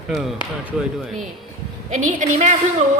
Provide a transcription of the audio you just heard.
เออก็ช่วยด้วย นี่ อันนี้แม่เพิ่งรู้